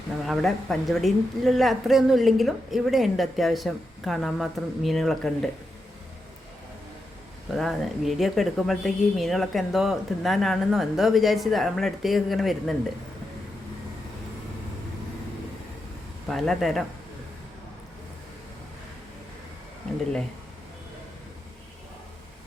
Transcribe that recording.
അവിടെ പഞ്ചവടിയിലുള്ള അത്രയൊന്നും ഇല്ലെങ്കിലും ഇവിടെ ഉണ്ട് അത്യാവശ്യം കാണാൻ മാത്രം മീനുകളൊക്കെ ഉണ്ട്. അപ്പോൾ അതാ വീഡിയോ ഒക്കെ എടുക്കുമ്പോഴത്തേക്ക് ഈ മീനുകളൊക്കെ എന്തോ തിന്നാനാണെന്നോ എന്തോ വിചാരിച്ച് നമ്മളടുത്തേക്ക് ഇങ്ങനെ വരുന്നുണ്ട്. പലതരം കണ്ടില്ലേ.